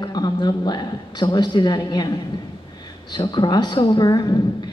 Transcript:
On the left. So let's do that again. So cross over.